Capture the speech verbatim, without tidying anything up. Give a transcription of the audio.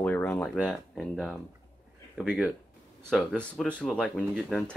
The way around like that, and um, it'll be good. So this is what it should look like when you get done.